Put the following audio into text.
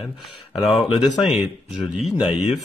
Alors, le dessin est joli, naïf.